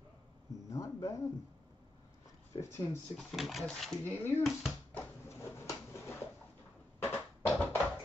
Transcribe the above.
Not bad. 15-16 SP game used.